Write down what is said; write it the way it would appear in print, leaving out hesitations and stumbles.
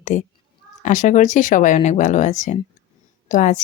আশা করছি সবাই অনেক ভালো আছেন। তো আজ।